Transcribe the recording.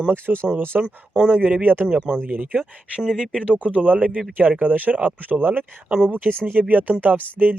Almak istiyorsanız dostlarım, ona göre bir yatırım yapmanız gerekiyor. Şimdi VIP 1 9 dolarlık, VIP 2 arkadaşlar 60 dolarlık ama bu kesinlikle bir yatırım tavsiyesi değil.